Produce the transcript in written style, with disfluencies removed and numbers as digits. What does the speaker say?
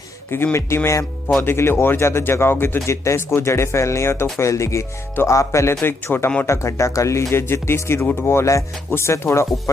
क्योंकि मिट्टी में पौधे के लिए और ज़्यादा जगह होगी तो जितना इसको जड़ें फैलनी है तो फैल देगी। तो आप पहले तो एक छोटा मोटा गड्ढा कर लीजिए, जितनी इसकी रूट बॉल है उससे थोड़ा ऊपर।